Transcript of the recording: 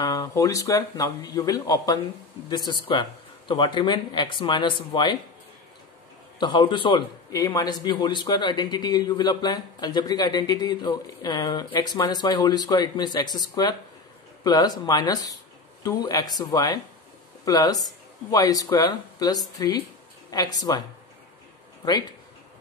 Whole square. Now you will open this square. So what remain? X minus y. So how to solve? A minus b whole square identity you will apply, algebraic identity. So x minus y whole square, it means x square plus minus 2xy plus y square plus 3xy, right?